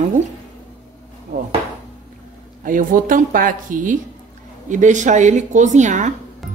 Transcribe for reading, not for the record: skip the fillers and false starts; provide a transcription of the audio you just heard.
Ó. Aí eu vou tampar aqui e deixar ele cozinhar.